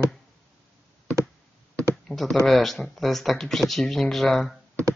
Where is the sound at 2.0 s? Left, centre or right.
Centre.